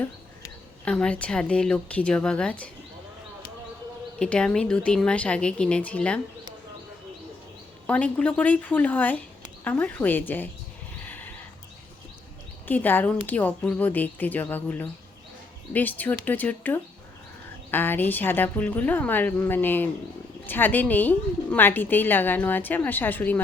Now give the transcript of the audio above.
আমার ছাদে লক্ষ্মী জবা গাছ, এটা আমি 2-3 মাস আগে কিনেছিলাম। অনেকগুলো করেই ফুল হয়, আমার হয়ে যায়। কি দারুণ, কি অপূর্ব দেখতে জবাগুলো, বেশ ছোট্ট ছোট্ট। আর এই সাদা ফুলগুলো আমার মানে ছাদে নেই, মাটিতেই লাগানো আছে। আমার শাশুড়ি মা।